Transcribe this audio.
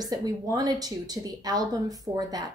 That we wanted to the album for that.